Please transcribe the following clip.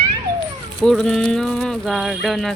पूर्ण गार्डन.